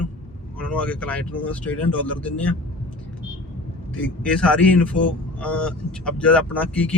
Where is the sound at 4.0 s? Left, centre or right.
Centre.